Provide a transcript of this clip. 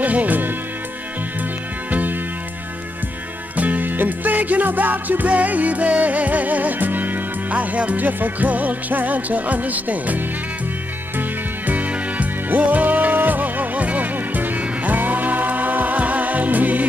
Hand. And thinking about you, baby, I have difficult trying to understand. Whoa, I need.